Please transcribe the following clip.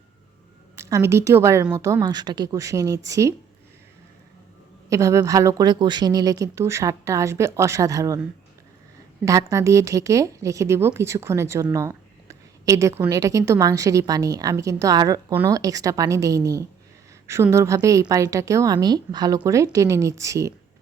আমি দ্বিতীয়বারের মতো মাংসটাকে কষিয়ে নিচ্ছি। এভাবে ভালো করে কষিয়ে নিলে কিন্তু স্বাদটা আসবে অসাধারণ। ঢাকনা দিয়ে ঢেকে রেখে দিব কিছুক্ষণের জন্য। এই দেখুন, এটা কিন্তু মাংসেরই পানি, আমি কিন্তু আর কোনো এক্সট্রা পানি দেইনি। সুন্দরভাবে এই পানিটাকেও আমি ভালো করে টেনে নিচ্ছি।